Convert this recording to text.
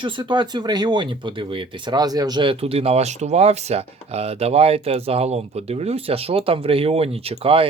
Ситуацію в регіоні подивитись. Раз я вже туди налаштувався, давайте загалом подивлюся, що там в регіоні чекає.